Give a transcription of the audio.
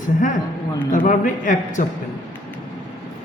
হ্যাঁ, তারপর আপনি এক চাপবেন।